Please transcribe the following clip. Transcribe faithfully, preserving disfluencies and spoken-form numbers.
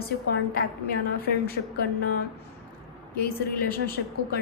से कांटेक्ट में आना, फ्रेंडशिप करना, या इस रिलेशनशिप को।